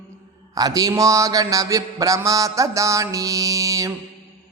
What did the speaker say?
அதிமோகன விப்ரமா ததானீம்.